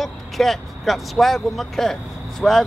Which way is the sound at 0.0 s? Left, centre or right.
Centre.